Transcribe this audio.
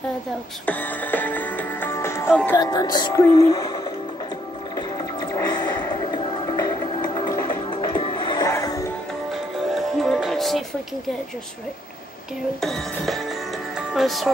That looks. Oh god, that's screaming. Let's see if we can get it just right. There we go. I'm sorry.